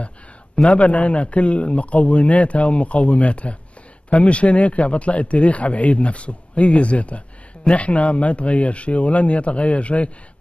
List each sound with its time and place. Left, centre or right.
0.6 s speech: left